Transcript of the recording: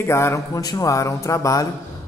Pegaram, continuaram o trabalho.